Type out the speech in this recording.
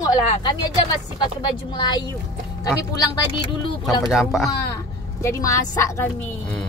Tengoklah, kami aja masih pakai baju Melayu. Kami pulang tadi dulu, pulang ke rumah. Jadi masak kami.